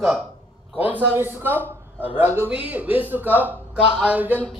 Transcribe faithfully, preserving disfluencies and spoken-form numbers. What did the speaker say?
Cup, कौन सा विश्व कप? रग्बी विश्व कप का आयोजन।